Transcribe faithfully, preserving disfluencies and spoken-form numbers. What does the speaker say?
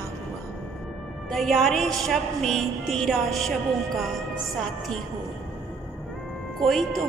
हुआ। दयारे शब में तीरा शबों का साथी हो, कोई तो।